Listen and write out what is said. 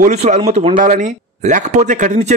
పోలీసుల అనుమతి ఉండాలని, లేకపోతే కఠిన